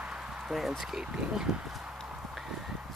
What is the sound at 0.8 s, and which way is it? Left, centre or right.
Speech, right.